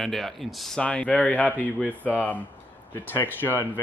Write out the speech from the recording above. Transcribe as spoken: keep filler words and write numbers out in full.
Turned out insane. Very happy with um, the texture and